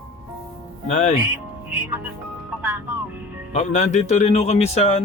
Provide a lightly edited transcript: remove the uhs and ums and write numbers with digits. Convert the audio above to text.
Nay, Eh, magagamot pa ako. Oh, nandito rin ho kami sa